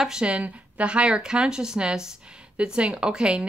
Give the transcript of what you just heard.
The higher consciousness that's saying, okay,